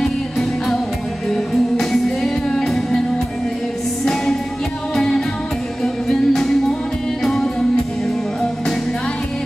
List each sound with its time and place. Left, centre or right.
0.0 s music: centre
4.0 s music: centre